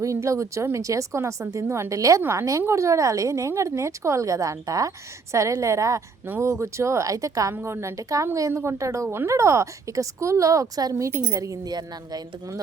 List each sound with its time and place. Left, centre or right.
0.0 s a woman's voice: right
11.7 s speech: right